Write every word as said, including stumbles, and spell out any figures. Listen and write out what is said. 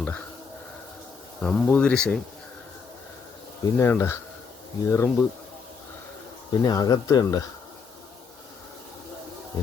നമ്പൂതിരി ഷൈൻ, പിന്നെ കണ്ട എറുമ്പ്, പിന്നെ അകത്ത് കണ്ട.